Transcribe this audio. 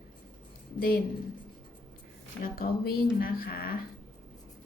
เด่น แล้วก็วิ่งนะคะ